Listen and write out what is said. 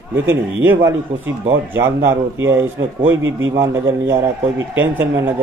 लेकिन ये वाली खुशी बहुत जानदार होती है। इसमें कोई भी बीमार नजर नहीं आ रहा, कोई भी टेंशन में नजर।